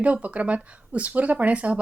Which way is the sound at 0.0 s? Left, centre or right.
Right.